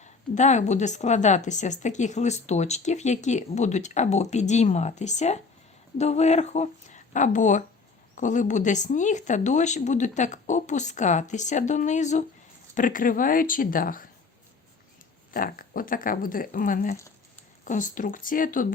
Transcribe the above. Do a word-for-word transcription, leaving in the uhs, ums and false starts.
Дах буде складатися з таких листочків, які будуть або підійматися доверху, або, коли буде сніг та дощ, будуть так опускатися донизу, прикриваючи дах. Так, отака буде у мене конструкція. Тут.